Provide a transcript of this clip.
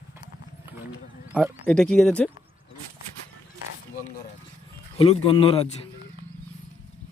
আর এটা কি গাছ আছে? হলুদ গন্ধরাজ।